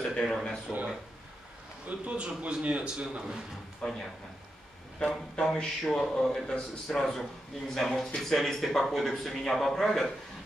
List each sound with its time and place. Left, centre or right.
0.1 s a man's voice: centre
1.9 s a man's voice: right
3.8 s a man's voice: centre